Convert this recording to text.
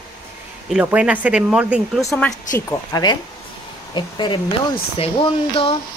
Y lo pueden hacer en molde incluso más chico. A ver, espérenme un segundo.